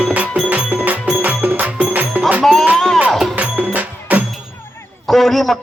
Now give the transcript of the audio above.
அம்மா கோழி.